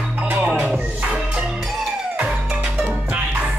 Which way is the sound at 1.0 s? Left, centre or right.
Centre.